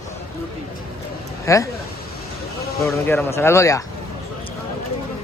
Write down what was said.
ഇവിടുന്ന് ഗരം മസാല അത് മതിയാ?